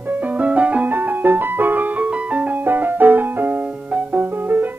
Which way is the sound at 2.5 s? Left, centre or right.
Right.